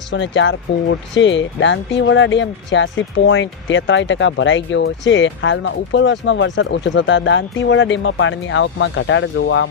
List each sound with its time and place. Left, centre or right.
0.1 s speech: left